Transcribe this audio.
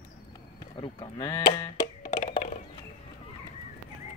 Ruka ne.